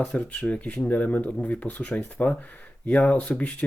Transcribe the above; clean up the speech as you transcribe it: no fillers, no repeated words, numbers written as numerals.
Laser czy jakiś inny element odmówi posłuszeństwa. Ja osobiście